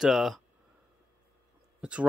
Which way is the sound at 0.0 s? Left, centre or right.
Centre.